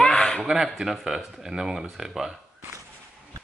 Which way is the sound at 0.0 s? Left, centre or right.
Centre.